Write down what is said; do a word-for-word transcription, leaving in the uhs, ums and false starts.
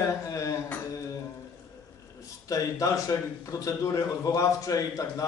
Z tej dalszej procedury odwoławczej i tak dalej.